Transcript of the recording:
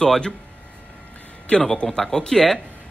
Que eu não vou contar qual que é.